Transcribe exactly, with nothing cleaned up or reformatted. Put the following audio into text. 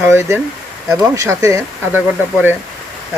খাওয়াই দেন এবং সাথে আধা ঘন্টা পরে।